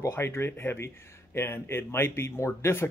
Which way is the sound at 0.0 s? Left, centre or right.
Left.